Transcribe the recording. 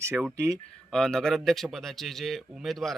शेवटी नगराध्यक्षपदाचे जे उमेदवार.